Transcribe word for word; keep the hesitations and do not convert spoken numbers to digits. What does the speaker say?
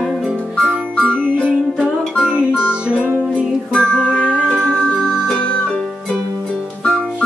キリンと一緒に微笑む。